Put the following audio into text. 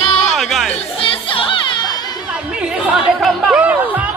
Come on, guys. Like me, it's hard to come by.